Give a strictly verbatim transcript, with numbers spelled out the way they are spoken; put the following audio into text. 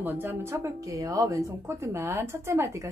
먼저 한번 쳐볼게요. 왼손 코드만 첫째 마디가.